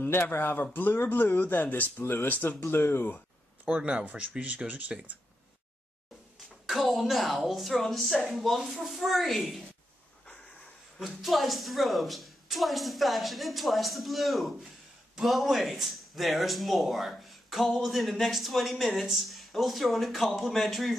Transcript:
Never have a bluer blue than this bluest of blue. Order now before species goes extinct. Call now, we'll throw in the second one for free. With twice the robes, twice the fashion, and twice the blue. But wait, there's more. Call within the next 20 minutes and we'll throw in a complimentary